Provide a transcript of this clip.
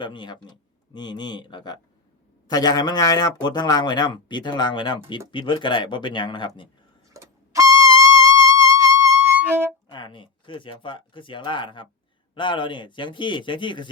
แบบนี้ครับนี่ นี่ นี่ แล้วก็ ถ้าอยากให้มันง่ายนะครับ กดทางล่างไว้นำ ปิดทางล่างไว้นำ ปิดเบิดก็ได้ บ่เป็นหยังนะครับ นี่ นี่คือเสียงฟา คือเสียงลานะครับ ลาแล้วนี่ เสียงที เสียงทีก็สิ